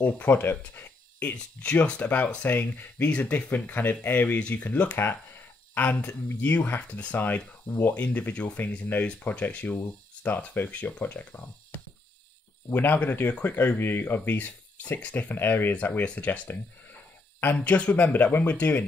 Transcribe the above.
or product. It's just about saying these are different kind of areas you can look at, and you have to decide what individual things in those projects you'll start to focus your project on. We're now going to do a quick overview of these 6 different areas that we are suggesting. And just remember that when we're doing